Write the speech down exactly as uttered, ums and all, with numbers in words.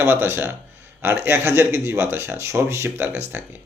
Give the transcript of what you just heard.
বাতাসা আর এক হাজার কেজি বাতাসা, সব হিসেব তার কাছে থাকে।